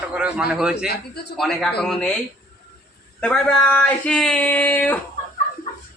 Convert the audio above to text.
করে মানে হয়েছে, অনেক এখনো নেই। তো bye bye, C.